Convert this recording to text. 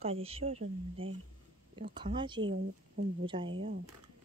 까지 씌워줬는데 이거 강아지 용 모자예요.